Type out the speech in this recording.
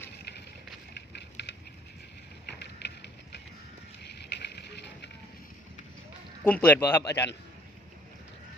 กลุ่มเปิดบ่ครับอาจารย์